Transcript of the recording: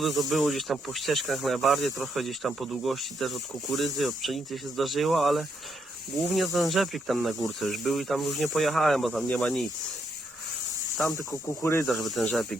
To było gdzieś tam po ścieżkach najbardziej, trochę gdzieś tam po długości też od kukurydzy, od pszenicy się zdarzyło, ale głównie ten rzepik tam na górce już był i tam już nie pojechałem, bo tam nie ma nic. Tam tylko kukurydza, żeby ten rzepik.